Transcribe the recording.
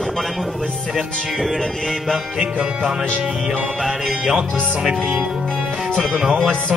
En l'amour et ses vertus, elle a débarqué comme par magie, en balayant tout son mépris. Son engouement à son